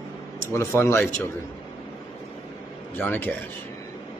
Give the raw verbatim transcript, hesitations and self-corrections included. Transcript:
What a fun life, children. Johnny Cash.